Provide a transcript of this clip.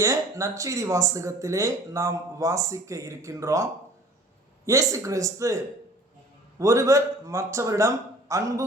நற்செய்தி வாசகத்திலே நாம் வாசிக்க இருக்கின்றோம். இயேசு கிறிஸ்து ஒருவர் மற்றவரிடம் அன்பு